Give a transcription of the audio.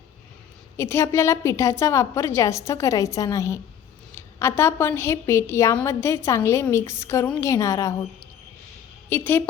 इथे आपल्याला पिठाचा वापर जास्त करायचा नाही. आता आपण हे पीठ यामध्ये चांगले मिक्स करून घेणार आहोत. इथे.